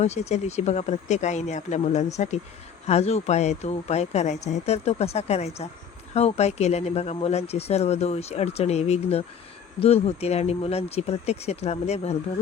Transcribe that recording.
अमावस्येच्या दिवशी बघा प्रत्येक आईने आपल्या मुलांसाठी हा जो उपाय आहे तो उपाय करायचा आहे. तर तो कसा करायचा? हा उपाय केल्याने बघा मुलांचे सर्व दोष, अडचणी, विघ्न दूर होतील आणि मुलांची प्रत्येक क्षेत्रामध्ये भरभरून.